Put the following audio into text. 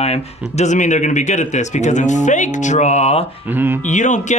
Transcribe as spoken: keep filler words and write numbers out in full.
Doesn't mean they're going to be good at this, because in fake draw, mm-hmm. you don't get.